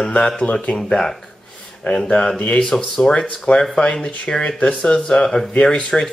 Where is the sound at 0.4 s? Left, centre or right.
Left.